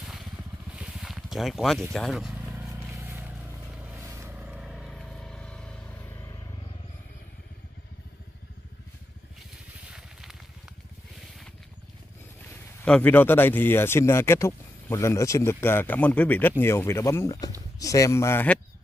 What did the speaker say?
Trái quá trời trái luôn. Rồi video tới đây thì xin kết thúc. Một lần nữa xin được cảm ơn quý vị rất nhiều vì đã bấm xem hết.